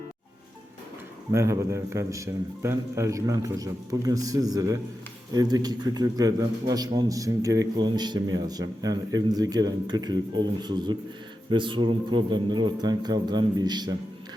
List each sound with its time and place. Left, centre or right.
1.3 s a man's voice: centre